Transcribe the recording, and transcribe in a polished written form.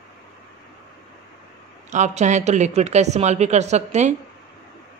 आप चाहें तो लिक्विड का इस्तेमाल भी कर सकते हैं।